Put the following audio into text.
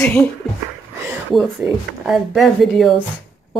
We'll see. I have bare videos.